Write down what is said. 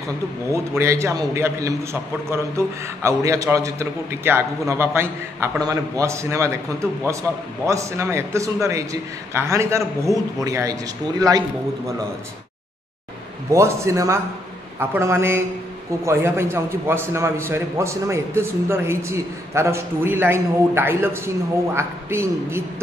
ଦେଖନ୍ତୁ, ବହୁତ ବଢ଼ିଆ ହେଇଛି। ଆମ ଓଡ଼ିଆ ଫିଲ୍ମକୁ ସପୋର୍ଟ କରନ୍ତୁ ଆଉ ଓଡ଼ିଆ ଚଳଚ୍ଚିତ୍ରକୁ ଟିକେ ଆଗକୁ ନେବା ପାଇଁ ଆପଣମାନେ ବସ୍ ସିନେମା ଦେଖନ୍ତୁ। ବସ୍ ସିନେମା ଏତେ ସୁନ୍ଦର ହେଇଛି, କାହାଣୀ ତାର ବହୁତ ବଢ଼ିଆ ହେଇଛି, ଷ୍ଟୋରି ଲାଇନ୍ ବହୁତ ଭଲ ଅଛି। ବସ୍ ସିନେମା ଆପଣମାନଙ୍କୁ କହିବା ପାଇଁ ଚାହୁଁଛି ବସ୍ ସିନେମା ବିଷୟରେ। ବସ୍ ସିନେମା ଏତେ ସୁନ୍ଦର ହେଇଛି, ତାର ଷ୍ଟୋରି ଲାଇନ୍ ହଉ, ଡାଇଲଗ୍ ସିନ୍ ହଉ, ଆକ୍ଟିଂ, ଗୀତ।